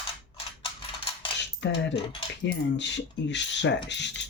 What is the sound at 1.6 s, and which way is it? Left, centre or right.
Cutlery, left.